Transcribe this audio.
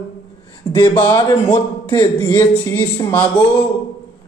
দেবার মধ্যে দিয়েছিস মাগো।